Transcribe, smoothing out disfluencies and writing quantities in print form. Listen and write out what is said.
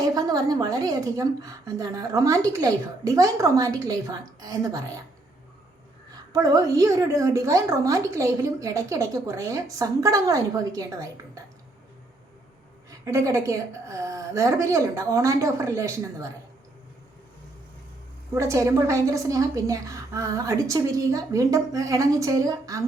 ലൈഫെന്ന് പറഞ്ഞാൽ വളരെയധികം എന്താണ് romantic life, divine romantic ലൈഫാണ് എന്ന് പറയാം. അപ്പോൾ ഈ ഒരു ഡിവൈൻ റൊമാൻറ്റിക് ലൈഫിലും ഇടയ്ക്കിടയ്ക്ക് കുറേ സങ്കടങ്ങൾ അനുഭവിക്കേണ്ടതായിട്ടുണ്ട്. ഇടയ്ക്കിടയ്ക്ക് വേർപിരിയലുണ്ട്, on and of relation എന്ന് പറയും. കൂടെ ചേരുമ്പോൾ ഭയങ്കര സ്നേഹം, പിന്നെ അടിച്ചു പിരിയുക, വീണ്ടും ഇണങ്ങിച്ചേരുക.